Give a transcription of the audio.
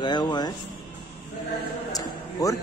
लगाया हुआ है और।